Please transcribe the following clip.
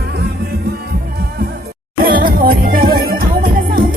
เอามา